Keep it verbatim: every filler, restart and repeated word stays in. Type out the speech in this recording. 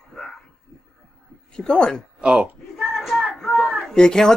Keep going. Oh. Yeah, you can't let